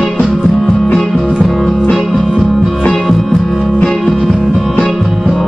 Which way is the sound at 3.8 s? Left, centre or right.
Centre.